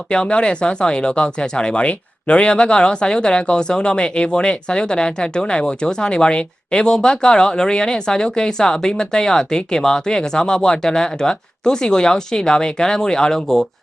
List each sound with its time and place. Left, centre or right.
0.1 s speech: left